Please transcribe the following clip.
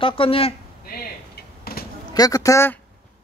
닦았니? 네. 깨끗해?